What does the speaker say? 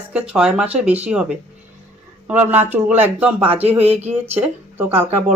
আজকে 6 মাসের বেশি হবে। বললাম না, চুলগুলো একদম বাজে হয়ে গিয়েছে। তো কালকা।